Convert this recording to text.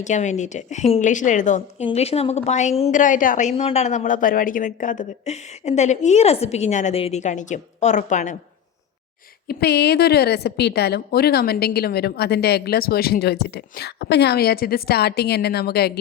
വേണ്ടിയിട്ട് ഇംഗ്ലീഷിൽ എഴുതും. ഇംഗ്ലീഷ് നമുക്ക് ഭയങ്കരമായിട്ട് അറിയുന്നതുകൊണ്ടാണ് നമ്മൾ ആ പരിപാടിക്ക് നിൽക്കാത്തത്. എന്തായാലും ഈ റെസിപ്പിക്ക് ഞാനത് എഴുതി കാണിക്കും, ഉറപ്പാണ്. ഇപ്പോൾ ഏതൊരു റെസിപ്പി ഇട്ടാലും ഒരു കമൻറ്റെങ്കിലും വരും അതിന്റെ എഗ്ലെസ് വേർഷൻ ചോദിച്ചിട്ട്. അപ്പോൾ ഞാൻ വിചാരിച്ചത് സ്റ്റാർട്ടിങ് തന്നെ നമുക്ക്.